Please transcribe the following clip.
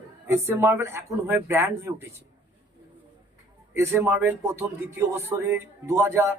SM marble এখন হয়ে brand হয়ে উঠেছে। SM marble প্রথম দ্বিতীয় বছরে 2000।